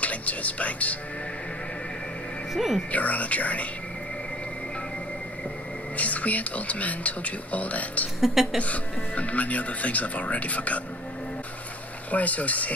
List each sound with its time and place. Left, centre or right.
0.0 s speech: left
2.5 s a woman's voice: centre
2.9 s speech: left
5.9 s speech: left
8.2 s speech: centre
8.5 s speech: left
12.1 s speech: left